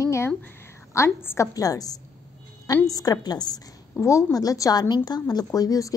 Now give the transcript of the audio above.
And unscrupulous. वो मतलब charming था, मतलब कोई भी उसके।